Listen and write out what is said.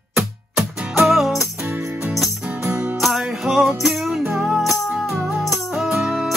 Oh, I hope you know.